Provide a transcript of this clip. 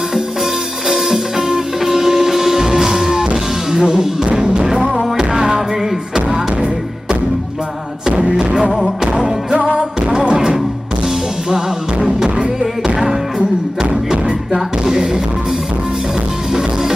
夜の闇さえ街の音もまるで歌みたい。